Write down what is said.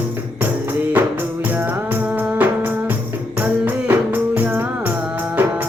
హల్లెలూయా, హల్లెలూయా.